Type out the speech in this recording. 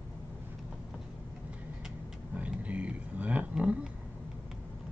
I knew that one.